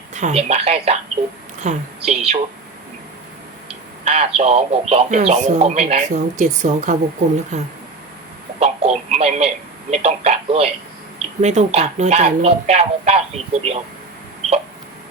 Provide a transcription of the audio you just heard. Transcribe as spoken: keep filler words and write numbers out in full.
ค่ะ เดี๋ยวมาแค่สามชุด ค่ะ สี่ชุดห้าสองหกสองเจ็ดสองวงกลมไม่นะ สองเจ็ดสองค่ะวงกลมแล้วค่ะ ไม่ต้องกลมไม่ไม่ ไม่ต้องกลับด้วย ไม่ต้องกลับเนาะอาจารย์เนาะ เก้าเก้าสี่ตัวเดียว